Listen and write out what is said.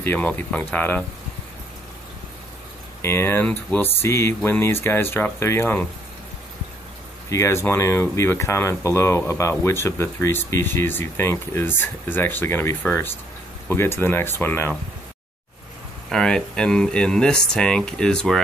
Multipunctata. And we'll see when these guys drop their young. If you guys want to leave a comment below about which of the three species you think is actually going to be first, we'll get to the next one now. Alright, and in this tank is where